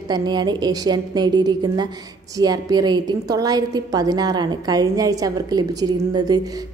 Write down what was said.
തന്നെയാണ്. Asianet നേടിയിരിക്കുന്ന GRP rating 916 ആണ്. കഴിഞ്ഞ ആഴ്ച അവർക്ക് ലഭിച്ചിരിക്കുന്നത്.